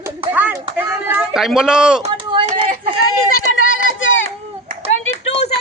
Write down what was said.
Time বলো। 20 second হয়ে গেছে, 22।